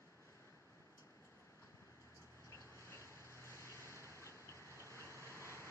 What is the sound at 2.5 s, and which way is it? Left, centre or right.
Vehicle, left.